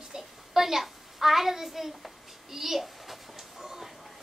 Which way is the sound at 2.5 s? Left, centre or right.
Centre.